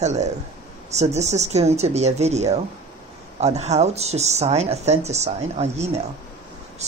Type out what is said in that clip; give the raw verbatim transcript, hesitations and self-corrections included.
Hello. So this is going to be a video on how to sign Authentisign on email.